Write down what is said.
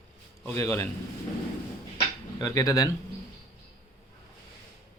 ওকে করেন। এবার কেটে দেন।